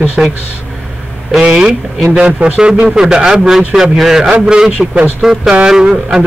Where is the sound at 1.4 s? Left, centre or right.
Right.